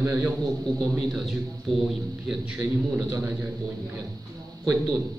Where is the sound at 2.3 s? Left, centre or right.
Centre.